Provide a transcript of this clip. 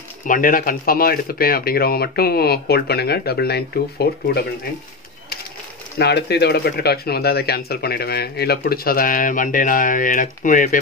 Monday நான் கன்ஃபார்மாக எடுத்துப்பேன் அப்படிங்கிறவங்க மட்டும் ஹோல்ட் பண்ணுங்கள். 9924299. நான் அடுத்து இதை விட பெட்டர் கலெக்ஷன் வந்து அதை கேன்சல் பண்ணிவிடுவேன். இல்லை பிடிச்சதை மண்டே நான் எனக்கு பே.